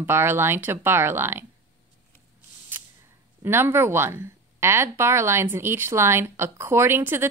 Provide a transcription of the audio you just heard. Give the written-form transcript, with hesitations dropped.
Barline to barline. Number 1, add bar lines in each line according to the